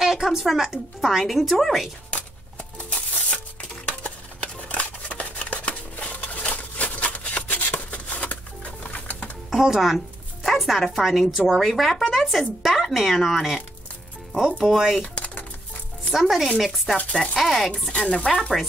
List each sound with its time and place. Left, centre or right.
0.0 s speech: centre
2.0 s a sound: left
9.5 s speech: centre
14.6 s speech: centre
15.0 s typewriter: left
16.1 s speech: centre
17.1 s speech: centre
17.4 s speech: centre
17.9 s speech: centre